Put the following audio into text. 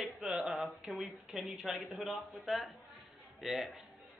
Can you try to get the hood off with that? Yeah.